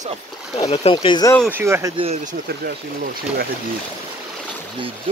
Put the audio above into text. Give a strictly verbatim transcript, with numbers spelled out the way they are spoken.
لا تنقيزه وشي واحد باش ما ترجعش اللور، شي واحد يدو.